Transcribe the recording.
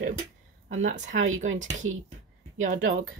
And that's how you're going to keep your dog.